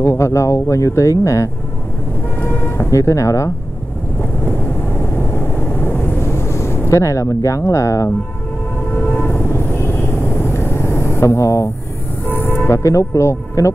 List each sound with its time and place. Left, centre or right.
0.0 s speech: left
2.3 s vehicle: left
2.8 s speech: left
4.2 s vehicle: left
8.9 s vehicle: left
12.3 s speech: left